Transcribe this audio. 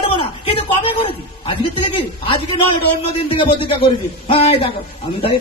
না, কিন্তু কবে করেছি? আজকের থেকে কি? আজকে নয়, এটা অন্য দিন থেকে প্রতিজ্ঞা করেছি। হ্যাঁ, এই দেখো, আমি তাই।